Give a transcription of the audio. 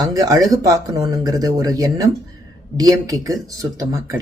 அங்க அழகு பார்க்கணுங்கிறது ஒரு எண்ணம் டிஎம்கேக்கு சுத்தமாக கிடையாது.